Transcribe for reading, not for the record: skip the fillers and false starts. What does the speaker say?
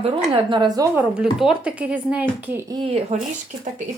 Беру неодноразово, роблю тортики різненькі і горішки так, і.